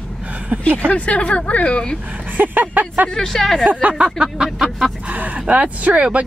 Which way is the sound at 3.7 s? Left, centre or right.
Right.